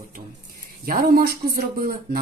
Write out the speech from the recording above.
Я ромашку зробила на